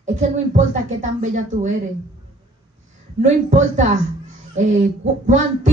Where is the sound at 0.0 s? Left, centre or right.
Right.